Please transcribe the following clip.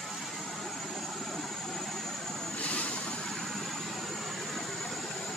(no speech)